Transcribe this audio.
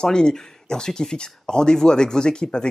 en ligne. Et ensuite, il fixe rendez-vous avec vos équipes, avec